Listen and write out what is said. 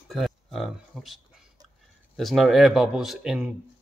Okay, oops. There's no air bubbles in